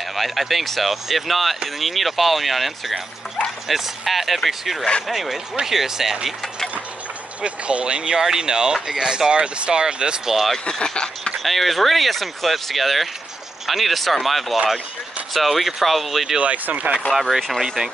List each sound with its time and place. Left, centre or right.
0.1 s speech: centre
7.4 s speech: right
10.3 s speech: centre
10.7 s speech: centre
11.3 s speech: centre
16.3 s speech: right
17.1 s speech: centre